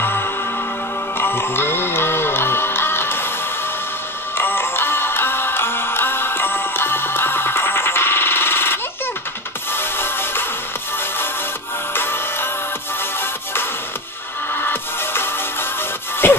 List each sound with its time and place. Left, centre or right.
0.0 s music: left
4.4 s music: left
11.9 s music: left
14.5 s music: left
16.2 s a sound: left